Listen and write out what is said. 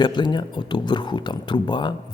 Щеплення, ото вверху там труба.